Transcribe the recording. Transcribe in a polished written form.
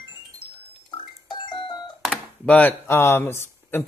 But it's